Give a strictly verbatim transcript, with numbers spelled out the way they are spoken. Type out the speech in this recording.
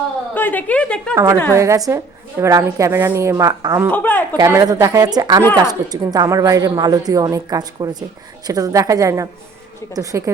কই দেখি, দেখতে পাচ্ছি না। আমার হয়ে গেছে। এবার আমি ক্যামেরা নিয়ে মা আম ক্যামেরা তো দেখা যাচ্ছে আমি কাজ করছি, কিন্তু আমার বাইরে মালতীও অনেক কাজ করেছে, সেটা তো দেখা যায় না। তো সেক্ষেত্রে।